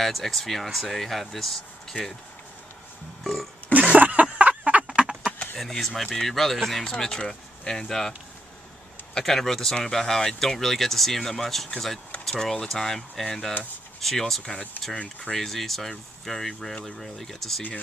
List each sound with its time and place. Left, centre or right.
0.0 s speech: centre
3.7 s a sound: right
4.9 s a sound: centre
5.6 s speech: centre
6.8 s speech: centre
9.1 s speech: centre
15.0 s speech: left
15.3 s speech: centre